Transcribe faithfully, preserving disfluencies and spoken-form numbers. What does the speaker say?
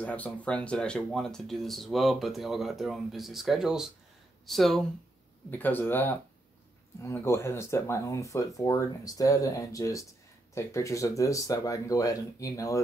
I have some friends that actually wanted to do this as well, but they all got their own busy schedules. So because of that, I'm gonna go ahead and step my own foot forward instead and just take pictures of this. That way I can go ahead and email it.